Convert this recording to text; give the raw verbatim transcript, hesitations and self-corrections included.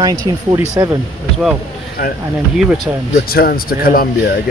nineteen forty-seven as well, and, and then he returns. Returns to yeah. Colombia.